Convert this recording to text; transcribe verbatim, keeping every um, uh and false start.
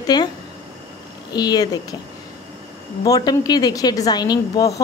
हैं। ये देखें बॉटम की देखिए डिज़ाइनिंग बहुत।